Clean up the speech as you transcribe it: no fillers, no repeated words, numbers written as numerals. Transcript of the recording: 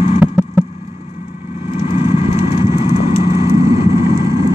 (no speech)